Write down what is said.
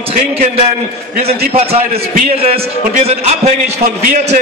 Trinkenden, wir sind die Partei des Bieres und wir sind abhängig von Wirten.